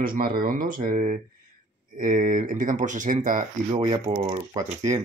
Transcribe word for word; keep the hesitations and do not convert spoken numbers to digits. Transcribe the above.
Los más redondos, eh, eh, empiezan por sesenta y luego ya por cuatrocientos.